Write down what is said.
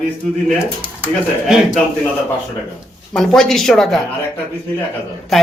Piece যদি নেয়, ঠিক আছে, একদম 3500 টাকা। মানে 3500 টাকা। আর একটা পিস নিলে 1000। তাই।